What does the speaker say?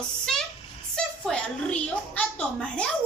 José se fue al río a tomar agua.